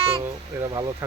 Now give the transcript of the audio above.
তো এরা ভালো থাকুক।